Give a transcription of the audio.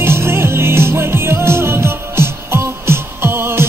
Clearly when you're gone.